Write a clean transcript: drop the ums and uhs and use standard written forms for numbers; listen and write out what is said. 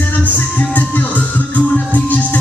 And I'm sick of the hill. Laguna Beach is.